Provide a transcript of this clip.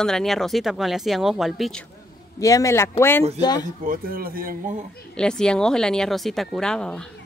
Donde la niña Rosita, cuando le hacían ojo al bicho. Lléveme la cuenta. Pues sí, las hipotes le hacían ojo. Le hacían ojo y la niña Rosita curaba, va.